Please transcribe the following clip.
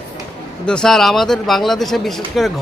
কিন্তু স্যার, আমাদের বাংলাদেশে বিশেষ করে।